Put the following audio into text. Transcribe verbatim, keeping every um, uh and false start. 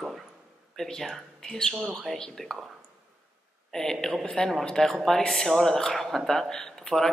Παιδιά, τι εσώρουχα έχει η Decor. Ε, εγώ πεθαίνω με αυτά, έχω πάρει σε όλα τα χρώματα. Τα φοράω.